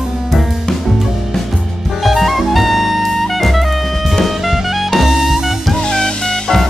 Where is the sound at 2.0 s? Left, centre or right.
Centre.